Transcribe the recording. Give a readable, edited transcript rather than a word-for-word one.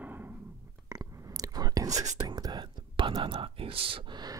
For insisting that banana is